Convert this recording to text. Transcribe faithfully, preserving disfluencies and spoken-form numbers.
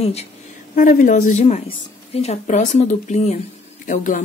Gente, maravilhosos demais. Gente, a próxima duplinha é o Glamour.